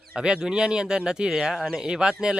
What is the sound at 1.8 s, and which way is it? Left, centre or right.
Speech, centre.